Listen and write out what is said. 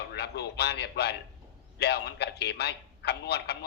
รับลูกมาเรียบร้อยแล้วมันก็สิมาคำนวณ คำนว